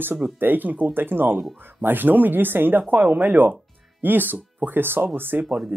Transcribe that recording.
Sobre o técnico ou tecnólogo, mas não me disse ainda qual é o melhor. Isso porque só você pode